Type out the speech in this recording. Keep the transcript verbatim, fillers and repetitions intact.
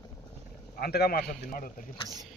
అంతగా మార్చద్దు, మాడు తగ్గించు.